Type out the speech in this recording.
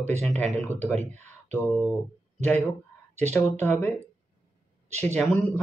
Patient handle করতে পারি। তো যাই হোক, চেষ্টা করতে হবে সে যেমন।